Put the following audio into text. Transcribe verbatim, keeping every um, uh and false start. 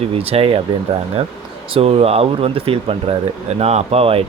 விஜய் அப்படின்றாங்க. ஸோ அவர் வந்து ஃபீல் பண்ணுறாரு, நான் அப்பாவாயிட்டேன்.